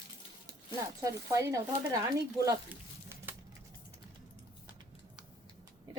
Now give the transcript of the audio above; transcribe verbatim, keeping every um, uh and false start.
না সরি খয়েরি না, ওটা হবে রানী গোলাপি। এটা।